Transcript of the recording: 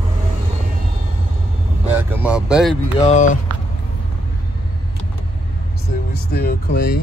Back of my baby, y'all. See, we still clean.